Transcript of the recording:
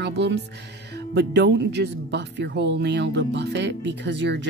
Problems, but don't just buff your whole nail to buff it, because you're